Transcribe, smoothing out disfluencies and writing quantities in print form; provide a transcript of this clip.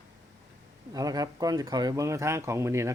เอาละครับก่อนจะเข้าไปเบิ่งแนวทางของมื้อนี้นะ